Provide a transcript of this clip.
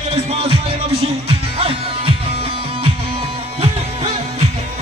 Spas, malê me bijî. Hey.